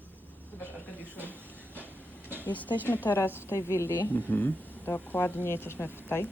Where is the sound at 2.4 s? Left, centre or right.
Left.